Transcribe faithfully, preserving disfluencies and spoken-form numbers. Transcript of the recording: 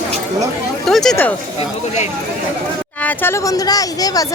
তুলছি তো। হ্যাঁ, চলো বন্ধুরা, এই যে বাজার।